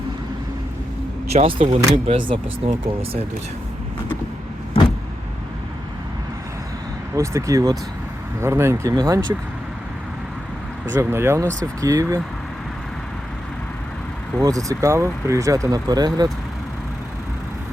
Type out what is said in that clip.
Часто вони без запасного колеса йдуть. Ось такий от гарненький меганчик. Вже в наявності в Києві. Кого зацікавив, приїжджайте на перегляд.